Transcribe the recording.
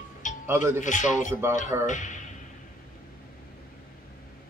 Other different songs about her.